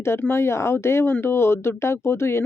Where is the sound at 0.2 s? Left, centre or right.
Left.